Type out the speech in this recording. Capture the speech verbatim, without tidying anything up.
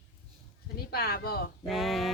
อันนี้ป่าบ่ แม่